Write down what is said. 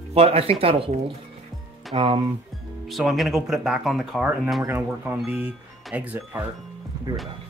But I think that'll hold. So I'm going to go put it back on the car, and then we're going to work on the exit part. I'll be right back.